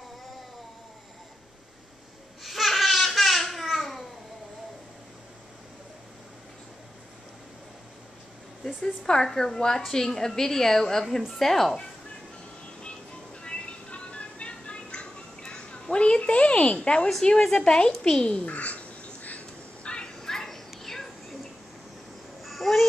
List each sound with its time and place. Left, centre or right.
2.4 s babbling: centre
8.8 s a woman's voice: centre
13.4 s music: left
17.2 s a woman's voice: centre
18.2 s a sound: left
19.9 s a sound: centre
22.4 s babbling: centre